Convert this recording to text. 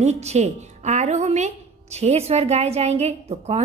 6। आरोह में 6 स्वर गाए जाएंगे, तो कौन